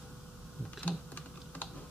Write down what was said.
Okay.